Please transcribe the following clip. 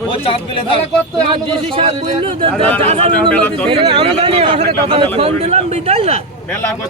DC সাহেব বললো যে জায়গার অনুমতি আমি জানি, আমার সাথে কথা ফোন দিলাম বিদায় না। মেলা।